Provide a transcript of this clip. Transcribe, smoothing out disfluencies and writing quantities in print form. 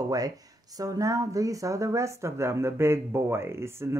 Away. So now these are the rest of them, the big boys and the